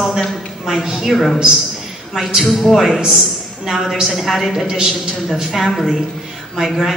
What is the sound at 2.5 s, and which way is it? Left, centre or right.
A man's voice, centre.